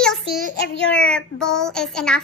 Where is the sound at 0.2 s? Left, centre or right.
Left.